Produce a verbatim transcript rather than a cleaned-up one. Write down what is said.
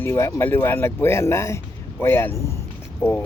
Maliwanag po yan, ha? O yan. O.